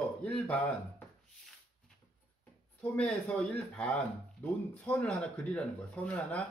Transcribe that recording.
1반, 소매에서 1반 선을 하나 그리라는 거야. 선을 하나.